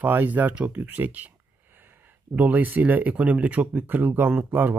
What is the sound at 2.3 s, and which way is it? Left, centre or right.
Speech, right.